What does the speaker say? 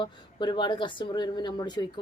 ഒരുപാട് കസ്റ്റമർ വരുമ്പോൾ നമ്മളോട് ചോദിക്കും.